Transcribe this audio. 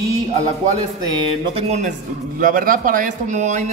Y a la cual no tengo, la verdad para esto no hay.